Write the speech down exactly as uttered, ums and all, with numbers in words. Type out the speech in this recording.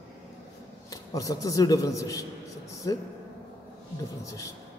Or successive differentiation. Successive differentiation.